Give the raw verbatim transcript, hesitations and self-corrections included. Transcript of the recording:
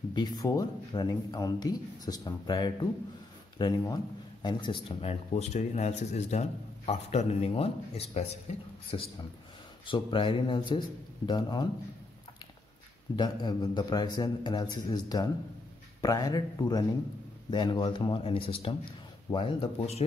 Before running on the system, prior to running on any system, and posteriori analysis is done after running on a specific system. So prior analysis done on done, uh, the prior analysis is done prior to running the algorithm on any system, while the posterior